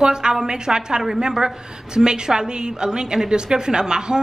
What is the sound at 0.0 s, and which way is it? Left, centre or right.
A woman's voice, right.